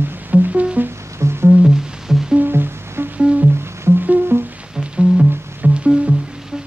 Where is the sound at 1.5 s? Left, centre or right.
Centre.